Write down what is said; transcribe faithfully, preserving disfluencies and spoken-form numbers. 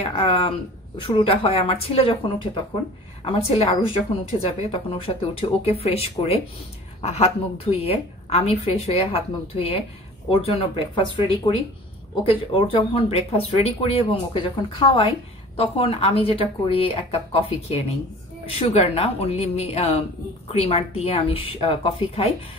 শুরুটা হয় আমার ছেলে যখন উঠে তখন। আমার ছেলে আরুষ যখন উঠে যাবে তখন ওর সাথে উঠে ওকে ফ্রেশ করে হাত মুখ ধুইয়ে, আমি ফ্রেশ হয়ে হাত মুখ ধুয়ে ওর জন্য ব্রেকফাস্ট রেডি করি। ওকে ওর যখন ব্রেকফাস্ট রেডি করি এবং ওকে যখন খাওয়াই তখন আমি যেটা করি, এক কাপ কফি খেয়ে নিই, সুগার না, অনলি ক্রিমার দিয়ে আমি কফি খাই।